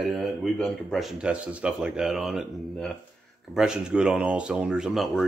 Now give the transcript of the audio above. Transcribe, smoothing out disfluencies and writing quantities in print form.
In it. We've done compression tests and stuff like that on it, and compression's good on all cylinders. I'm not worried.